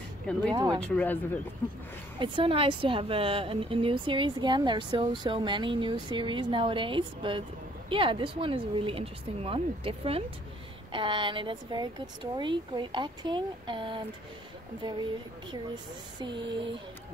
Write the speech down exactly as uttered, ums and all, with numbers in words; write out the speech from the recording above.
Can't wait to watch the rest of it. It's so nice to have a, a, a new series again. There's so, so many new series nowadays, but yeah, this one is a really interesting one, different, and it has a very good story, great acting, and I'm very curious to see.